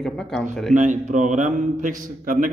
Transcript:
अपना काम करेगा। नहीं, प्रोग्राम फिक्स करने।